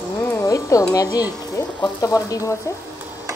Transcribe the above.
ওই তো ম্যাজিক, কত বড় ডিম হয়েছে।